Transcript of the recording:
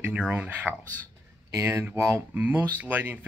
In your own house. And while most lighting